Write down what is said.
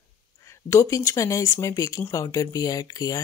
2 pinch मैंने इसमें baking powder भी ऐड किया।